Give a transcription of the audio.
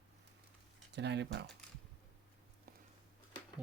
จะได้หรือเปล่า